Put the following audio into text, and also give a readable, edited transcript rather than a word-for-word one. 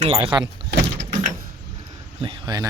หลายคัน นี่ภายใน